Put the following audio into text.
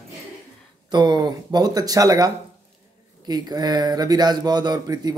तो बहुत अच्छा लगा कि रविराज बौद्ध और प्रीति।